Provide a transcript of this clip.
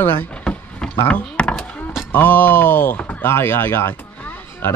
Rồi Bảo. Ồ, rồi rồi rồi.